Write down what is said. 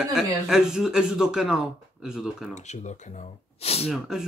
Ajuda o canal. Ajuda o canal. Ajuda o canal. Não, ajuda.